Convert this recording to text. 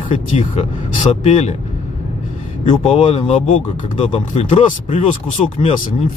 Тихо-тихо сопели и уповали на Бога, когда там кто-нибудь раз привез кусок мяса.